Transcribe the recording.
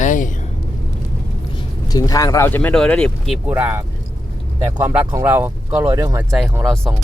ถึงทางเราจะไม่โรยด้วยกลีบกุหลาบ แต่ความรักของเราก็โรยด้วยหัวใจของเราสอง